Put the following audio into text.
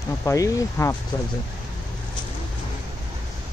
Para ir rápido, sabe?